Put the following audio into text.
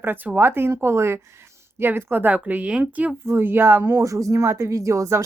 Працювати інколи. Я відкладаю клієнтів, я можу знімати відео завжди.